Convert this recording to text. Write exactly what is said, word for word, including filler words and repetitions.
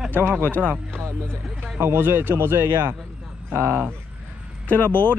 Cháu học ở chỗ nào? Học Mộ Duệ, trường Mộ Duệ kìa. À. Thế là bố.